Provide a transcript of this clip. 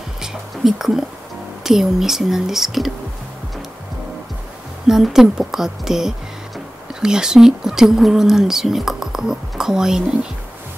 ミクモっていうお店なんですけど、何店舗かあって安い、お手頃なんですよね、価格が。可愛いのに。